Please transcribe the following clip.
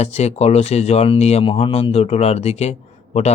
যাচ্ছে কলসে জল নিয়ে মহানন্দ টোলার দিকে। ওটা।